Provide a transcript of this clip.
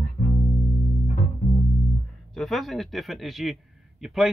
So the first thing that's different is you play